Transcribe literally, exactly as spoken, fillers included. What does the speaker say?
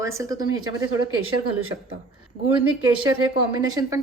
असेल तर तुम्ही ह्याच्यामध्ये थोडं केशर घालू शकता. गूळ आणि केशर हे कॉम्बिनेशन पण.